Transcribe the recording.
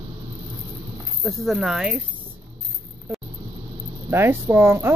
This is a nice, nice long, oh,